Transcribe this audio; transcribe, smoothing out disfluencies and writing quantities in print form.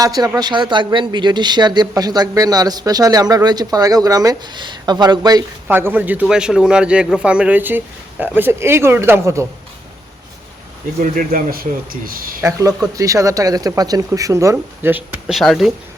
আছেন আপনার সাথে থাকবেন, ভিডিওটি শেয়ার দিয়ে পাশে থাকবেন। আর স্পেশালি আমরা রয়েছে পাড়াগাঁও গ্রামে, ফারুক ভাই, ফারুক আহমেদ জিতু ভাই আসলে ওনার যে এগ্রো ফার্মে রয়েছে। এই গরুটির দাম কত? এই গরুটির দাম 130। 1,30,000 টাকা। দেখতে পাচ্ছেন খুব সুন্দর যে শাড়িটি।